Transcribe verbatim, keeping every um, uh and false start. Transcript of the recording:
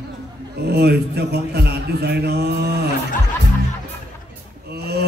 โอ้ยเจ้าของตลาดอยู่ไสเนาะ โอ้